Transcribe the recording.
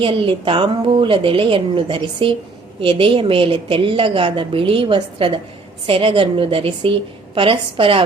ಕೈಯಲ್ಲಿ ತಾಂಬೂಲದೆಲೆಯನ್ನು ಧರಿಸಿ, ಎದೆಯ ಮೇಲೆ ತೆಳ್ಳಗಾದ ಬಿಳಿ ವಸ್ತ್ರದ ಸೆರಗನ್ನು ಧರಿಸಿ, ಪರಸ್ಪರ.